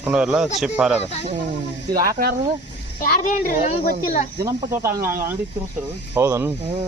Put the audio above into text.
ಎಲ್ಲ ಚಿಪ್ ಹಾರದ. ಇದು ಆಕಳ ಯಾರ್ದು? ಯಾರ್ದೇನ್ರಿ, ನಮ್ಗೆ ಗೊತ್ತಿಲ್ಲ. ದಿನಂಪ ತೋಟ ಅಂಗಡಿ ತಿರುತ್ತಾರೆ. ಹೌದನ್?